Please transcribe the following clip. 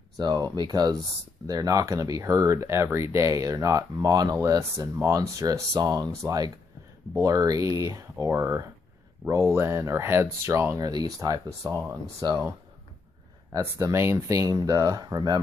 So, because they're not going to be heard every day. They're not monoliths and monstrous songs like Blurry or Rollin' or Headstrong or these type of songs. So that's the main theme to remember.